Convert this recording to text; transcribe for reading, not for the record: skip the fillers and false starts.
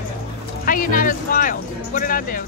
How you not as wild? What did I do?